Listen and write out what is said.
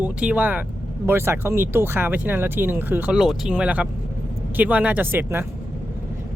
ที่ว่าบริษัทเขามีตู้คาไว้ที่นั่นแล้วทีหนึ่งคือเขาโหลดทิ้งไว้แล้วครับ คิดว่าน่าจะเสร็จนะ